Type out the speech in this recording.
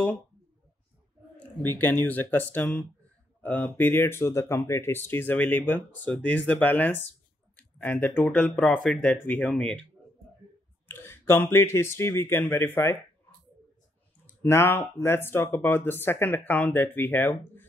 We can use a custom period, so the complete history is available. So this is the balance and the total profit that we have made. Complete history we can verify. Now let's talk about the second account that we have.